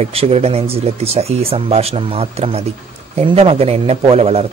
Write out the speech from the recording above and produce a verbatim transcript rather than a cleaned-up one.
പ്രേക്ഷകരുടെ നെഞ്ചിലെത്തിച്ച ഈ സംഭാഷണം മാത്രം മതി. എന്റെ മകൻ എന്നെപ്പോലെ വളർത്താൻ.